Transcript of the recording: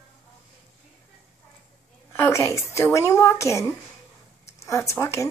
Okay, so when you walk in, let's walk in.